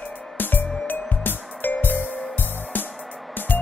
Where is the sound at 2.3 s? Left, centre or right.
Left.